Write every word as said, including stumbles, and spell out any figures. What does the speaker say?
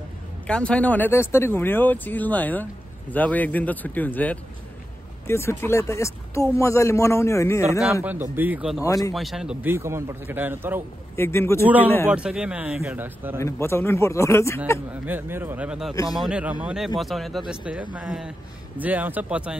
काम छैन भने त यसरी घुम्ने हो चिलमा होइन। जब एक दिन त छुट्टी हुन्छ यार, त्यो छुट्टीलाई त यस्तो मजाले मनाउने हो नि होइन। तर काम पनि धब्बै गर्नुपर्छ, अनि पैसा नि धब्बै कमाउनु पर्छ केटा होइन, तर एक दिनको छुट्टीलाई उडाउनु पर्छ कि म्या केटा। तर होइन बचाउनु पनि पर्छ होला। मेरो भनाइमा त कमाउने रमाउने बचाउने त त्यस्तै हो, मा जे आउँछ पचाइ।